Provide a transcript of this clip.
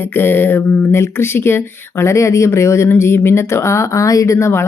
നെൽകൃഷിക്ക് വളരെയധികം പ്രയോജനം ചെയ്യും. പിന്നെ ആ ഇടുന്ന വളം.